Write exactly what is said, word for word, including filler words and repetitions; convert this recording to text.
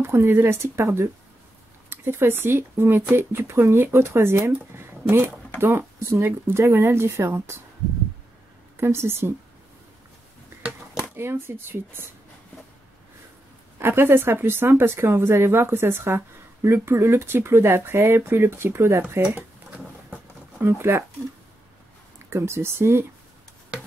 Prenez les élastiques par deux. Cette fois-ci, vous mettez du premier au troisième, mais dans une diagonale différente. Comme ceci. Et ainsi de suite. Après, ça sera plus simple parce que vous allez voir que ça sera le, le petit plot d'après, puis le petit plot d'après. Donc là, comme ceci.